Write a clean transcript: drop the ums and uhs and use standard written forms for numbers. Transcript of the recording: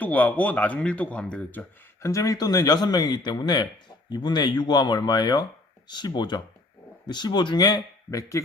구하고 나중 밀도 구하면 되겠죠. 현재 밀도는 6명이기 때문에 2분의 2 구하면 얼마예요? 15죠. 근데 15 중에 몇 개가